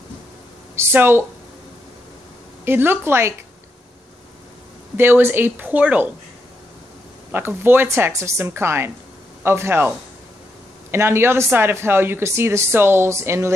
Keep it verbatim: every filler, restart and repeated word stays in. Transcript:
So it looked like there was a portal, like a vortex of some kind, of hell. And on the other side of hell, you could see the souls in